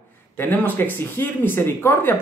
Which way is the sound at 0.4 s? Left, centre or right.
Left.